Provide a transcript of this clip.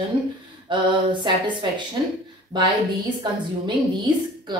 Satisfaction by these consuming these.